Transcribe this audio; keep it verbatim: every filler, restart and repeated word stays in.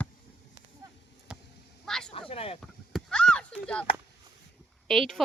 Eight.